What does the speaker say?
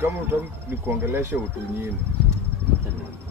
Kama hutaki nikuongeleshe utunyime.